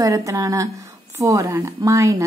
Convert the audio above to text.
എത്രയാണ്? 4 ആണ്. മൈനസ്.